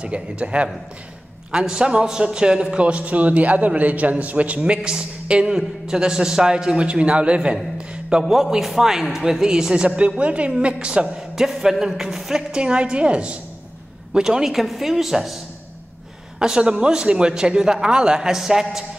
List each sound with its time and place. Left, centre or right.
0.0 s a man's voice: right
7.7 s a sound: right
8.2 s a man's voice: centre
11.1 s a man's voice: centre
16.3 s a man's voice: centre